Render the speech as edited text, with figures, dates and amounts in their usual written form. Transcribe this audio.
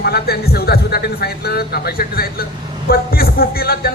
मला त्यांनी सेवदास विद्यार्थ्यांनी सांगितलं, दाबाई शेट्टी सांगितलं, 32 कोटीला त्यांना.